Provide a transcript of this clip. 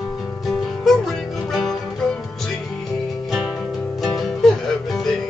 Ring around the rosy, everything.